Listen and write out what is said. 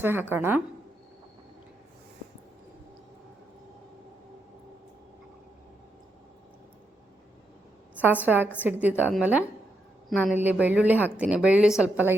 ಹಾಕೋಣ. ಸಾಸಿವೆ ಹಾಕಿ ಸಿಡ್ದಿದ್ದಾದಮೇಲೆ ನಾನಿಲ್ಲಿ ಬೆಳ್ಳುಳ್ಳಿ ಹಾಕ್ತೀನಿ. ಬೆಳ್ಳುಳ್ಳಿ ಸ್ವಲ್ಪ.